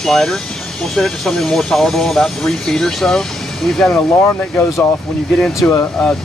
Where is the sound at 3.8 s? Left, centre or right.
Left.